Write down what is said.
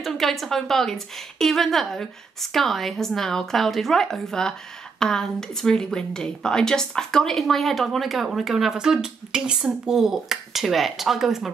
I'm going to Home Bargains, even though sky has now clouded right over and it's really windy. But I've got it in my head, I want to go and have a good, decent walk to it. I'll go with my